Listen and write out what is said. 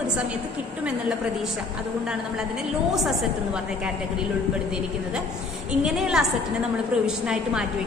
ഒരു സമയത്ത് കിട്ടുമെന്നുള്ള പ്രതീക്ഷ. അതുകൊണ്ടാണ് നമ്മൾ അതിനെ ലോസ് അസറ്റ് എന്ന് പറഞ്ഞ കാറ്റഗറിയിൽ ഉൾപ്പെടുത്തിയിരിക്കുന്നത്. ഇങ്ങനെയുള്ള അസറ്റിനെ നമ്മൾ പ്രൊവിഷനായിട്ട് മാറ്റി.